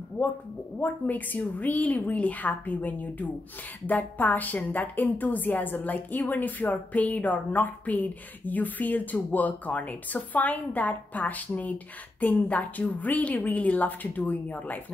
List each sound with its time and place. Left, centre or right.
0.2 s a woman's voice: left